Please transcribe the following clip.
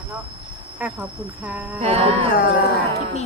เนาะค่ะขอบคุณค่ะ ขอบคุณค่ะ คลิปนี้